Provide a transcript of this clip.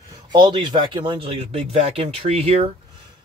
All these vacuum lines, like this big vacuum tree here.